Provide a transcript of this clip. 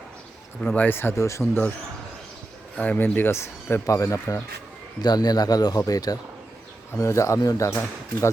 আপনার বাড়ির ছাদেও সুন্দর মেহেন্দি গাছ পাবেন আপনারা। ডাল নিয়ে লাগালেও হবে এটা। আমিও গাছ।